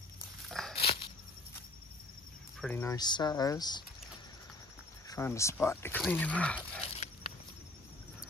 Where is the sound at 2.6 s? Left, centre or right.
Centre.